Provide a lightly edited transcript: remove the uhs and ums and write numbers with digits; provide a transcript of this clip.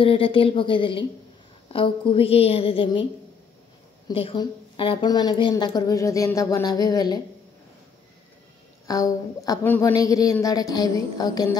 ଏଇଟା ତେଲ୍ ପକେଇଦେଲି ଆଉ କୁବିକେ ଇହାଦେ ଦେମି। ଦେଖୁନ୍, ଆର୍ ଆପଣମାନେ ବି ହେନ୍ତା କରବେ ଯଦି ଏନ୍ତା ବନାବେ ବେଲେ। ଆଉ ଆପଣ ବନେଇକିରି ଏନ୍ତା ଆଡ଼େ ଖାଇବେ ଆଉ କେନ୍ତା।